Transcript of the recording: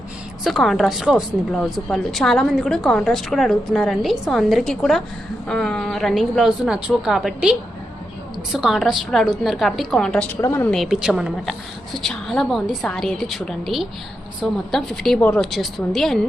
So కాంట్రాస్ట్గా వస్తుంది blouse, పళ్ళు. చాలామంది కూడా కాంట్రాస్ట్ కూడా అడుగుతున్నారండి. సో అందరికీ కూడా రన్నింగ్ బ్లౌజ్ నచ్చవు కాబట్టి, సో కాంట్రాస్ట్ కూడా అడుగుతున్నారు కాబట్టి కాంట్రాస్ట్ కూడా మనం నేర్పించామన్నమాట. సో చాలా బాగుంది సారీ అయితే చూడండి. సో మొత్తం 50 బోర్డర్ వచ్చేస్తుంది. అండ్.